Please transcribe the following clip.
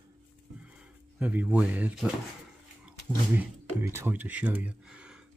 Very weird, but very, very tight to show you.